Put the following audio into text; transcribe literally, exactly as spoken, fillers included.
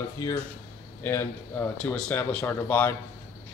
Of here and uh, to establish our divide.